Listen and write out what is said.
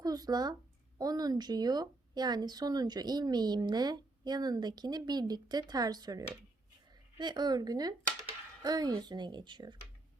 9 ile 10'uncuyu yani sonuncu ilmeğimle yanındakini birlikte ters örüyorum ve örgünün ön yüzüne geçiyorum.